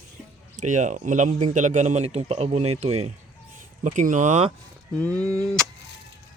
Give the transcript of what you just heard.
Kaya malambing talaga naman itong paabo na ito eh. Baking no?